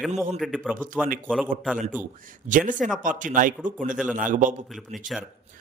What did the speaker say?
జగన్మోహన్ రెడ్డి ప్రభుత్వాన్ని కూలగొట్టాలంటూ జనసేన పార్టీ నాయకుడు కొణిదెల నాగబాబు పిలుపునిచ్చారు.